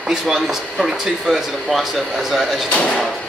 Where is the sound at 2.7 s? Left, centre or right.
Left.